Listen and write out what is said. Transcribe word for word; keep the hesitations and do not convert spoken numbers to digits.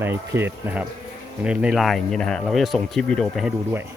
ในเพจนะครับในในไลน์อย่างนี้นะฮะเราก็จะส่งคลิปวิดีโอไปให้ดูด้วย